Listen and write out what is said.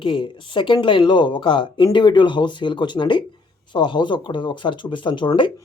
Second లైన్లో ఒక individual house సేల్కి వచ్చిందండి. సో ఆ హౌస్ ఒకసారి చూపిస్తాను చూడండి.